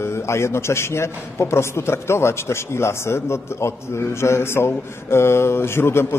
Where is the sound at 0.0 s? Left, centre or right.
Left.